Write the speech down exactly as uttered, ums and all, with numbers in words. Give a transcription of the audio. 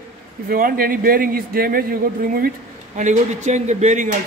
If you want any bearing is damaged, you go to remove it and you go to change the bearing also.